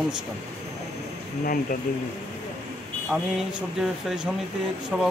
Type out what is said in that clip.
অনুষ্ঠান। নামটা দিন। আমি সবজি ব্যবসায়ী সমিতির সভাপতি।